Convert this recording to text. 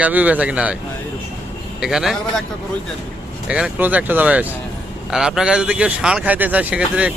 গাভিও বেচা কিনা হয়। হ্যাঁ, এরকম। এখানে সকালবেলা একটা করে হইতে আর কি। এখানে ক্লোজ একটা যাবে হয়েছে। আর আপনার কাছে যদি কেউ ষাঁড় খাইতে চায় সেক্ষেত্রে?